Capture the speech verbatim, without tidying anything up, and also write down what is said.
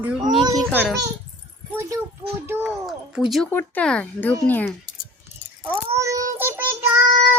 ধূপ নিয়ে কি করো? পুজো পুজো। পুজো করতে হয় ধূপ নিয়ে? ওম।